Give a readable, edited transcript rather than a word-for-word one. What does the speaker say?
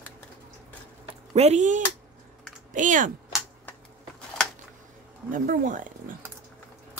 Ready? Bam! Number 1.